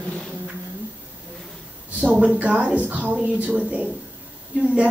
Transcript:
So when God is calling you to a thing, you never